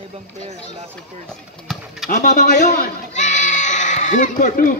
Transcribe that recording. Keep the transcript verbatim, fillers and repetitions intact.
Ibang player, Lasso first. Amama ngayon. Good for two.